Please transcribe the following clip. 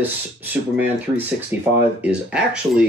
This Superman 365 is actually